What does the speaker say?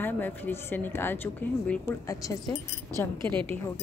है, मैं फ्रिज से निकाल चुकी हूँ, बिल्कुल अच्छे से जम के रेडी हो गया।